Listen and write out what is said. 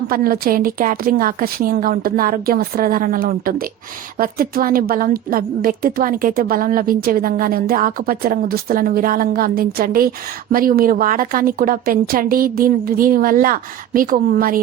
పనులు చేయండి. క్యాటరింగ్ ఆకర్షణీయంగా ఉంటుంది. ఆరోగ్యం వస్త్రధారణలో ఉంటుంది. వ్యక్తిత్వానికైతే బలం లభించే విధంగానే ఉంది. ఆకుపచ్చ రంగు దుస్తులను విరాళంగా అందించండి. మరియు మీరు వాడకాన్ని కూడా పెంచండి. దీనివల్ల మీకు మరి.